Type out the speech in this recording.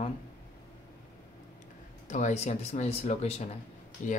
तो गाइस यहाँ इसमें इस लोकेशन है, ये।